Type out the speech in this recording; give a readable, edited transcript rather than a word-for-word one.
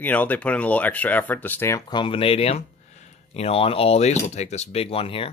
You know, they put in a little extra effort to stamp chrome vanadium, you know, on all these. We'll take this big one here.